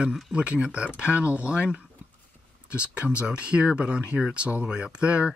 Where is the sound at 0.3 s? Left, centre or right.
Right.